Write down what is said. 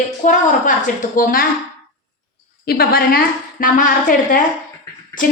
குறை குறைப்பாக அரைச்சி எடுத்துக்கோங்க. இப்போ பாருங்க, நம்ம அரைச்சி எடுத்த சின்ன